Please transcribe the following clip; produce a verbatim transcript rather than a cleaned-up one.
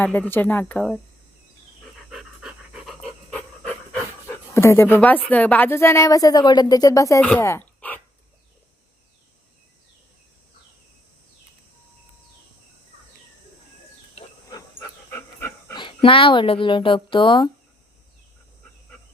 मारलं तिच्या नाकावर. ते बस, बाजूचा नाही बसायचा गोल्डन, त्याच्यात बसायचा. नाही आवडलं तुला टप तो?